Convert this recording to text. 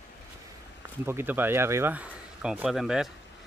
Un poquito para allá arriba, como pueden ver,